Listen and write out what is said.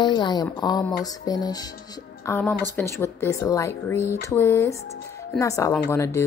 I am almost finished. I'm almost finished with this light retwist, and that's all I'm gonna do.